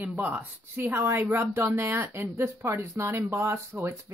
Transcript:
embossed. See how I rubbed on that? And this part is not embossed, so it's